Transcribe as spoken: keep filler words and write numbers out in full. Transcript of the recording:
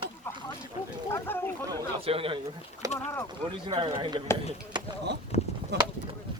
아, 재현이 형 이거. 그만하라고. 오리지널 아닌데 분명히. 어?